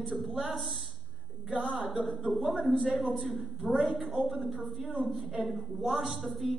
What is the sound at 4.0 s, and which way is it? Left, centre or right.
Speech, right.